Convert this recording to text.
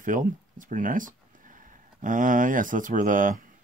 Field. It's pretty nice. Yeah, so that's where the